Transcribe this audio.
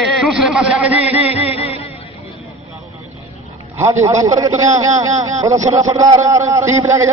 دوسرے پاسے آ کے جی۔ ہاں جی، 72 گڈیاں، مدثر لمبڑدار ٹیم لے کے۔